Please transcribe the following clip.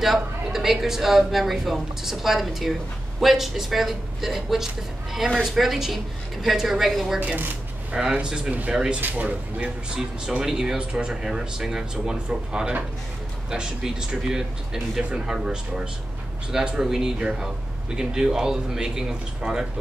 Up with the makers of memory foam to supply the material, which the hammer is fairly cheap compared to a regular work hammer. Our audience has been very supportive. We have received so many emails towards our hammer saying that it's a wonderful product that should be distributed in different hardware stores. So that's where we need your help. We can do all of the making of this product, but